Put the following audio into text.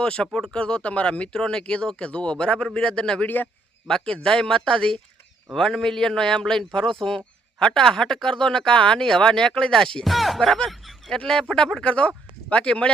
Support કર દો, તમારા મિત્રોને કીધો કે જુઓ બરાબર બિરાદરના વિડીયા. બાકી જય માતાજી. 1 મિલિયનનો એમ લઈને ફરો છું. હટાહટ કર દો ને કા આની હવા નીકળી જશે, બરાબર? એટલે ફટાફટ કર દો. બાકી મળ્યા.